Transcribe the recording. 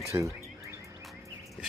To. It's